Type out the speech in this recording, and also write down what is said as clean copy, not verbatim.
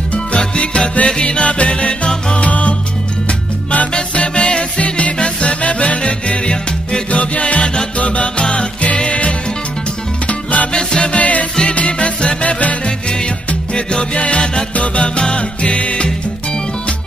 Katika terina bele nomo mameseme esini meseme belegeria etobia ya natobamake mameseme esini meseme belegeria etobia ya natobamake.